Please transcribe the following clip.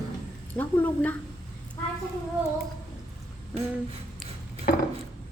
Nahulog na. 5-second rule.